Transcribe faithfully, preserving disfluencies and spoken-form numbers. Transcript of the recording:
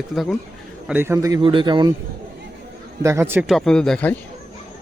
দেখতে থাকুন। আর এখান থেকে ভিডিও কেমন দেখাচ্ছে একটু আপনাদের দেখাই।